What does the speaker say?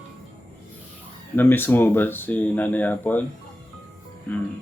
Na-miss mo ba si Nanay Apple? Mm.